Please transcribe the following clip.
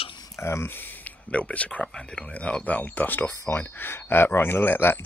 Little bits of crap landed on it. That'll dust off fine. Right, I'm going to let that